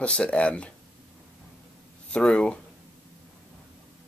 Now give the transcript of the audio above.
Opposite end through.